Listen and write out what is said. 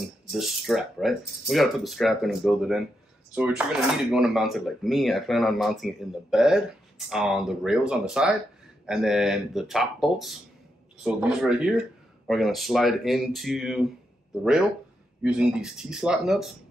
This strap, right? We got to put the strap in and build it in. So what you're gonna need if you want to mount it like me, I plan on mounting it in the bed, on the rails on the side, and then the top bolts. So these right here are gonna slide into the rail using these T-slot nuts.